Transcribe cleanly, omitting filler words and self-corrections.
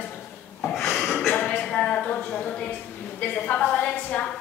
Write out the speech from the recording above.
Bona vesprada a tots i a totes. Des de FAPA València.